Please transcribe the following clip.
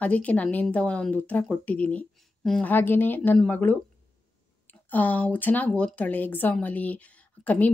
ಅದಕ್ಕೆ ನನ್ನಿಂದ ಒಂದು ಉತ್ತರ ಕೊಟ್ಟಿದ್ದೀನಿ. ಹಾಗೆಯೇ ನನ್ನ ಮಗಳು ಚೆನ್ನಾಗಿ ಓದ್ತಾಳೆ, ಎಕ್ಸಾಮಲ್ಲಿ ಕಮ್ಮಿ.